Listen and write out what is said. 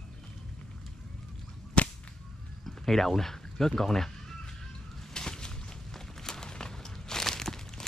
Ngay đầu nè, rớt con nè.